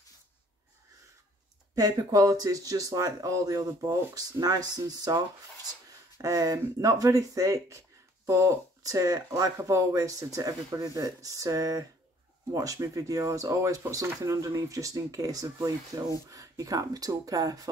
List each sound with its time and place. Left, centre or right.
1.8 s speech: right
6.2 s speech: right